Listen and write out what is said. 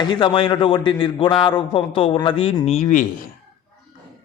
రహితమైనటువంటి నిర్గుణారూపంతో ఉన్నది నీవే.